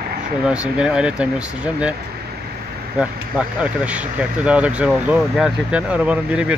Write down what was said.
Şöyle ben size gene ayrıca göstereceğim de. Bak arkadaş, ışık yaktı, daha da güzel oldu. Gerçekten arabanın birebir.